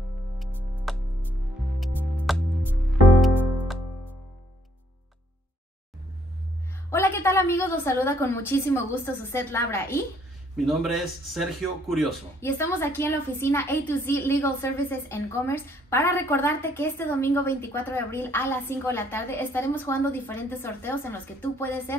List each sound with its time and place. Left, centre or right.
0.4 s music: centre
6.9 s a woman's voice: centre